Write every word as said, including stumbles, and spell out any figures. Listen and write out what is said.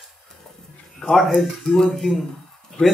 God has given him.